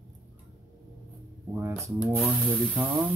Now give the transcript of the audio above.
We're going to add some more Heavy Con.